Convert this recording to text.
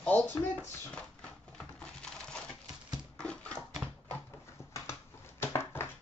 Ultimate.